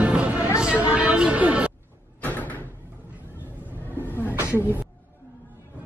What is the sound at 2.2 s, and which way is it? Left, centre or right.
Door, left.